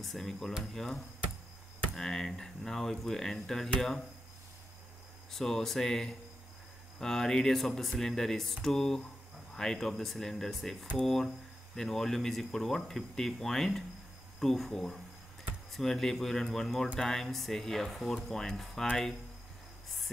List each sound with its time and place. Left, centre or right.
0.0 s speech: centre
5.3 s speech: centre